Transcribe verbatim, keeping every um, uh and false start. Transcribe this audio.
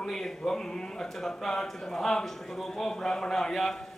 ध्वम् Archit प्रार्चित महाविष्णुस्वरूपो ब्राह्मणाय।